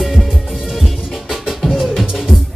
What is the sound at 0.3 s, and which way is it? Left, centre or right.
Music, centre.